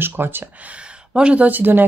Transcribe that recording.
Teškoća. Može doći do